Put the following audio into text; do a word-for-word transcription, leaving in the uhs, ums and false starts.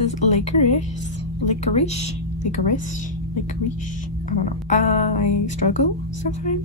This is licorice, licorice, licorice, licorice. I don't know. I struggle sometimes.